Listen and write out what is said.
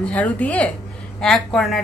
ঝাড়ু দিয়ে এক কর্নারে।